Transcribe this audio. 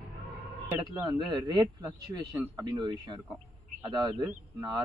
இடத்துல வந்து rate fluctuation அப்படின்னு ஒரு விஷயம் இருக்கும். அதாவது.